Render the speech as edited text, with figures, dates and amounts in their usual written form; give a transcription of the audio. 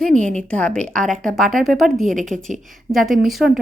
নিয়ে নিতে হবে। আর একটা বাটার পেপার দিয়ে রেখেছি যাতে মিশ্রণটা।